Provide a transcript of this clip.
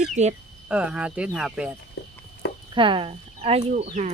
57 เออ 57 58 ค่ะ อายุ